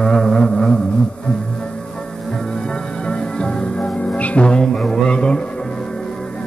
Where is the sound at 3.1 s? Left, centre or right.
Centre.